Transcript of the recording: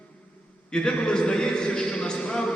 І деколи здається, що насправді.